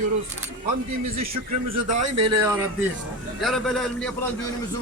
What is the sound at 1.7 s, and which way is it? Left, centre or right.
Speech, centre.